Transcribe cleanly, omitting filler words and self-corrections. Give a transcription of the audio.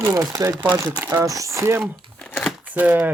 У нас 5 пачок H7. Це